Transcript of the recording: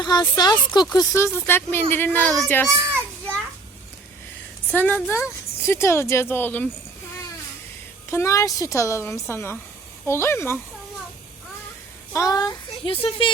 Hassas, kokusuz ıslak mendilini alacağız. Sana da süt alacağız oğlum. Pınar süt alalım sana. Olur mu? Tamam. Aa, Yusuf.